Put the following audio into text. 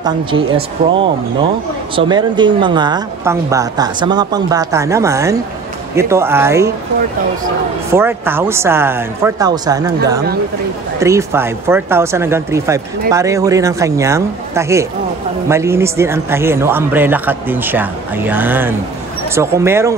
Pang JS Prom, no? So, meron ding mga pangbata. Sa mga pangbata naman, ito ay 4,000. 4,000. 4,000 hanggang 3,500. 3,500. 4,000 hanggang 3,500. Pareho rin ang kanyang tahi. Oh, malinis din ang tahi, no? Umbrella cut din siya. Ayan. So, kung merong